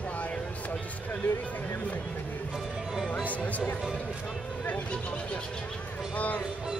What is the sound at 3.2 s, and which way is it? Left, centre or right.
Speech, left.